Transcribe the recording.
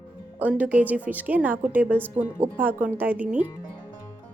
1 KG ಫಿಶ್ಗೆ 4 table spoon ಉಪ್ಪು ಹಾಕ್ಕೊಳ್ತಾ ಇದ್ದೀನಿ.